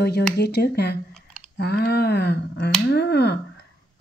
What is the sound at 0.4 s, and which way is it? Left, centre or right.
Speech, left.